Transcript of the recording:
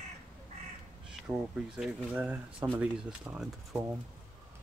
Strawberries over there. Some of these are starting to form.